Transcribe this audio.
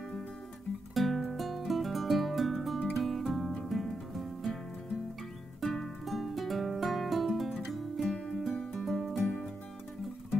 (no speech)